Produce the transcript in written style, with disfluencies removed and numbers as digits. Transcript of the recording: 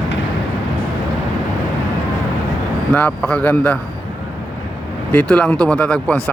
Napakaganda. Dito lang ito matatagpuan sa